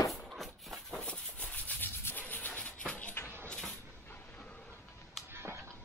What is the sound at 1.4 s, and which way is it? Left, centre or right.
Rub, left.